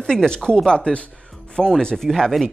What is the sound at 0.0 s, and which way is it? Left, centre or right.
Speech, centre.